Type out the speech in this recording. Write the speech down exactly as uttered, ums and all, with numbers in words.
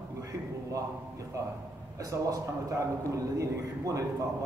يحب الله لقاءه. أسأل الله سبحانه وتعالى أن نكون من الذين يحبون لقاء الله.